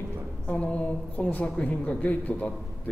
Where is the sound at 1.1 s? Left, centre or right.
Centre.